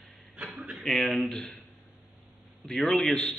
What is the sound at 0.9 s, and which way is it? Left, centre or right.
Speech, centre.